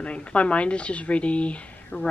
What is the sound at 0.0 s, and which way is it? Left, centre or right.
A woman's voice, left.